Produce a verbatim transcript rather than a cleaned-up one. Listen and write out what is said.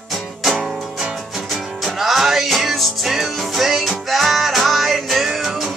And I used to think that I knew.